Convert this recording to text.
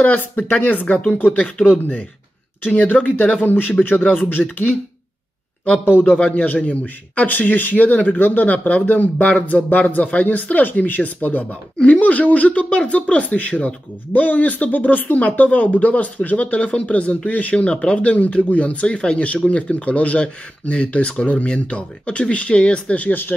Teraz pytanie z gatunku tych trudnych. Czy niedrogi telefon musi być od razu brzydki? Oppo udowadnia, że nie musi. A31 wygląda naprawdę bardzo, bardzo fajnie, strasznie mi się spodobał. Mimo że użyto bardzo prostych środków, bo jest to po prostu matowa obudowa z tworzywa, telefon prezentuje się naprawdę intrygująco i fajnie, szczególnie w tym kolorze, to jest kolor miętowy. Oczywiście jest też jeszcze